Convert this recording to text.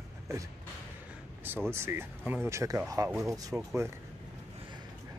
So let's see. I'm gonna go check out Hot Wheels real quick.